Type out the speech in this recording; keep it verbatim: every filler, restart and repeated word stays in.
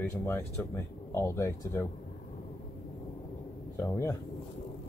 Reason why it took me all day to do. So yeah.